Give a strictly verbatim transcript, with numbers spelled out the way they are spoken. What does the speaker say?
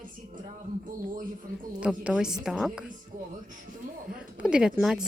Тобто ось так. По дев'ятнадцять.